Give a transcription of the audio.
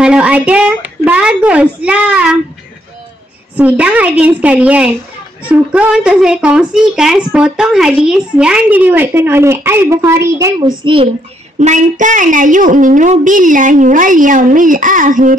Kalau ada, baguslah. Sidang hadirin sekalian, suka untuk saya kongsikan sepotong hadis yang diriwayatkan oleh Al-Bukhari dan Muslim. Man kana yu'minu billahi wal yaumil akhir.